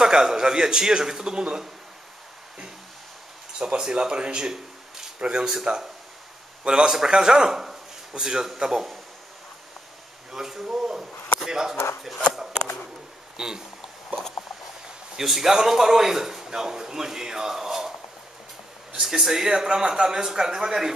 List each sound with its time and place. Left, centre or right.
0.0 s a man's voice: centre
3.5 s a man's voice: right
10.3 s speech: centre
13.4 s a man's voice: centre
15.1 s a man's voice: centre
18.9 s a man's voice: centre